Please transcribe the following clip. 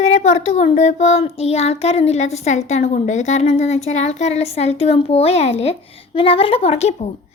ഇവരെ പുറത്ത് കൊണ്ടുപോയപ്പോൾ ഈ ആൾക്കാരൊന്നും ഇല്ലാത്ത സ്ഥലത്താണ് കൊണ്ടുപോയത്. കാരണം എന്താണെന്ന് വെച്ചാൽ ആൾക്കാരുള്ള സ്ഥലത്ത് ഇവൻ പോയാൽ ഇവൻ അവരുടെ പുറകെ പോകും.